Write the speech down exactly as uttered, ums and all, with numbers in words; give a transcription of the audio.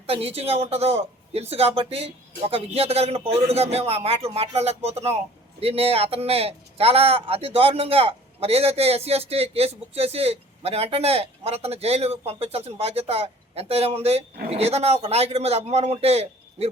ఎంత నీచంగా ఉంటుందో తెలుసు కాబట్టి ఒక విజ్ఞత కలిగిన పౌరుడిగా మేము ఆ మాటలు మాట్లాడలేకపోతున్నాం. దీన్ని అతన్ని చాలా అతి దారుణంగా మరి ఏదైతే SC ST case book చేసి మరి వెంటనే మరి అతన్ని జైలు పంపించాల్సిన బాధ్యత ఎంతైనా ఉంది. మీకు ఏదైనా ఒక నాయకుడి మీద అభిమానం ఉంటే మీరు.